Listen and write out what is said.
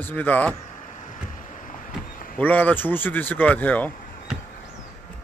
않습니다. 올라가다 죽을 수도 있을 것 같아요.